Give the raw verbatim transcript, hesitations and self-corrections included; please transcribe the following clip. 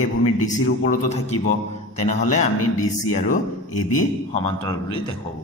ভূমি ডি চিৰ ওপৰতো থাকিব। তেনেহ'লে আমি ডি চি আৰু এ বি সমান্তৰাল বুলি দেখুৱাব।